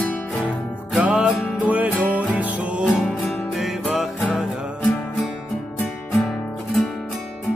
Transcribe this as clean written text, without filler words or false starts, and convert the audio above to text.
que buscando el horizonte bajará.